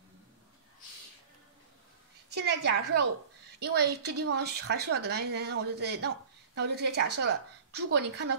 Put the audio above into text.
现在假设，因为这地方还需要等段时间，那我就直接假设了，如果你看到。